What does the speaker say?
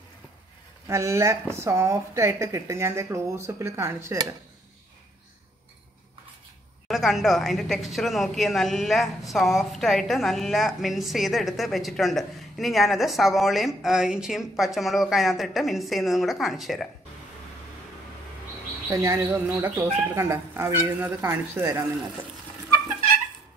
നല്ല സോഫ്റ്റായിട്ട് കിട്ടും. ഞാൻ ക്ലോസപ്പിൽ കാണിച്ചു തരാം. നിങ്ങൾ കണ്ടോ അതിന്റെ ടെക്സ്ചർ നോക്കിയാൽ നല്ല സോഫ്റ്റായിട്ട് നല്ല മിൻസ് ചെയ്തെടുത്ത് വെച്ചിട്ടുണ്ട്. ഇനി ഞാനത് സവോളയും ഇഞ്ചിയും പച്ചമുളകും ഒക്കെ അതിനകത്തിട്ട് മിൻസ് ചെയ്യുന്നതും കൂടെ കാണിച്ചു തരാം. അപ്പോൾ ഞാനിത് ഒന്നുകൂടെ ക്ലോസപ്പിൽ കണ്ടോ ആ വീഴുന്നത് കാണിച്ചു തരാം നിങ്ങൾക്ക്.